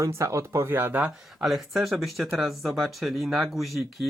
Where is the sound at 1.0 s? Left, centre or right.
Centre.